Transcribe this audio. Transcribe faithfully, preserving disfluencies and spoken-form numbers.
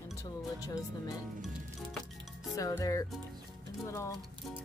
And Tallulah chose the mint. So they're little.